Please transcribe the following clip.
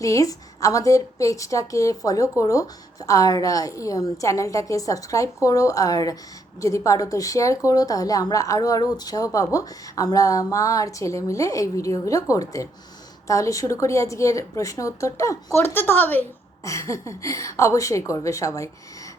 Please আমাদের পেজটাকে follow করো আর চ্যানেলটাকে সাবস্ক্রাইব করো, আর যদি পারো তো শেয়ার করো, তাহলে আমরা আরও আরও উৎসাহ পাবো আমরা মা আর ছেলে মিলে এই ভিডিওগুলো করতে। তাহলে শুরু করি আজকের প্রশ্ন উত্তরটা। করতে তো হবেই। অবশ্যই করবে সবাই।